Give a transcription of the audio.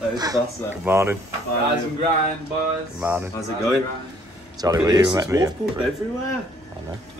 That is class, that. Good morning. Rise and grind, boys. Good morning. How's it going? Sorry, were you met me? Wolf pup everywhere. I know.